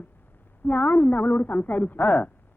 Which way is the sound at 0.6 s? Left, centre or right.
Left.